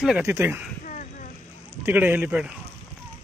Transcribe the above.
का तिथे? तिकडे हेलिपॅड.